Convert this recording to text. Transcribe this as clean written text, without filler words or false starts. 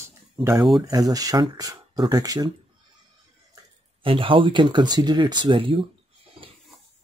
Diode as a shunt protection and how we can consider its value.